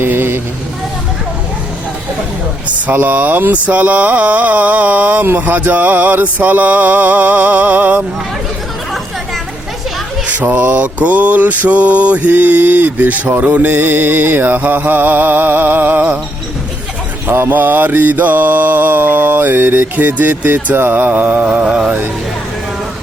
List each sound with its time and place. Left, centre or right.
0.0 s vehicle: right
2.6 s mantra: right
10.2 s mantra: right
17.2 s mantra: right